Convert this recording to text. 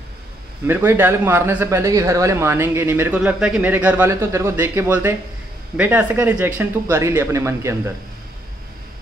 मेरे को ये डायलॉग मारने से पहले कि घर वाले मानेंगे नहीं, मेरे को तो लगता है कि मेरे घर वाले तो तेरे को देख के बोलते बेटा ऐसे कर रिजेक्शन तू कर ही ले अपने मन के अंदर।